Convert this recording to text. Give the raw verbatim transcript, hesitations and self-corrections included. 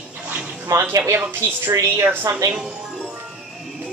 Come on, can't we have a peace treaty or something?